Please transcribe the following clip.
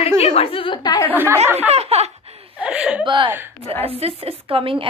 के गर्छु tired. But sis is coming.